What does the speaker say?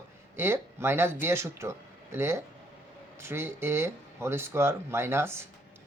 এ minus B এর সূত্র। তাহলে three a whole square minus।